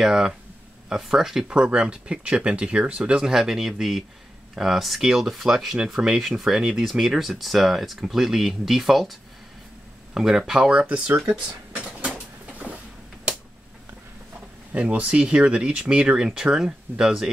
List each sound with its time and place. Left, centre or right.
0.0 s speech: centre
10.1 s speech: centre
11.2 s dishes: centre
14.7 s speech: right